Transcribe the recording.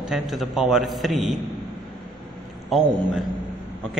10 to the power 3 ohm.